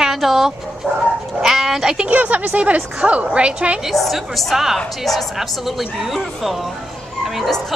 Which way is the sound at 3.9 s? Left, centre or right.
Centre.